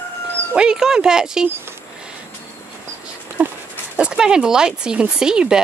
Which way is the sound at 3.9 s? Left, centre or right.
Centre.